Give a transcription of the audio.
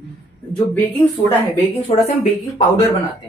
जो baking soda है, baking soda से हम बेकिंग पाउडर बनाते हैं।